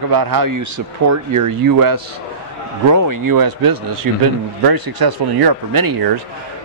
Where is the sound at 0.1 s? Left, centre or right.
Right.